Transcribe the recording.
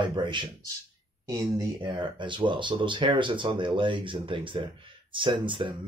Vibrations in the air as well. So those hairs that's on their legs and things there sends them.